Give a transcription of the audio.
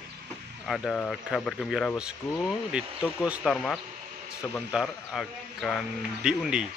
Ada kabar gembira bosku, di toko Starmart sebentar akan diundi.